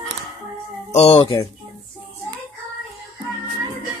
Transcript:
Oh, okay.